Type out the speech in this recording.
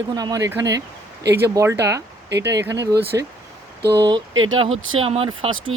দেখুন আমার এখানে এই যে বলটা, এটা এখানে রয়েছে। তো এটা হচ্ছে আমার ফার্স্ট।